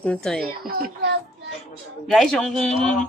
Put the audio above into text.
Ito eh. Guys, yung